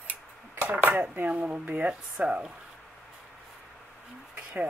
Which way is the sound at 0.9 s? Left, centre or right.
Right.